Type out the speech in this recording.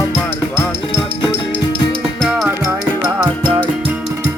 আমার ভাঙা তরি কিনারায় লাগাই।